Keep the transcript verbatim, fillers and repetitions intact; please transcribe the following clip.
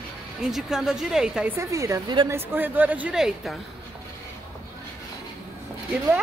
Indicando a direita. Aí você vira, vira nesse corredor à direita. E logo